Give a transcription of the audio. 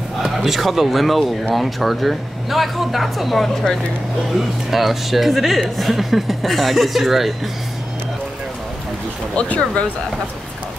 You just called the limo a long charger? No, I called that's a long charger. Oh shit. Because it is. I guess you're right. Ultra Rosa, that's what it's called.